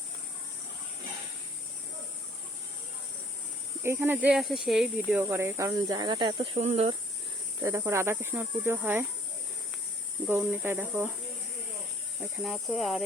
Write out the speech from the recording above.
এখানে যে আসে সেই ভিডিও করে, কারণ জায়গাটা এত সুন্দর। তো দেখো রাধাকৃষ্ণর পুজো হয়, গৌরনিতাই দেখো ওইখানে আছে। আর